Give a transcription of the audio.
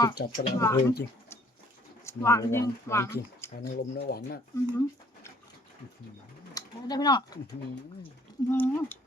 จับตลาดอำเภอจริง หวานจริง หวานจริงหอยนางรมเนื้อหวานมาก อือหือ อื้อหือ ได้พี่น้อง อื้อหือ อือหือ